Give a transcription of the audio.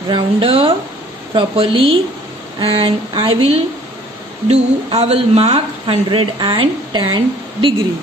Rounder properly, and I will mark 110 degree.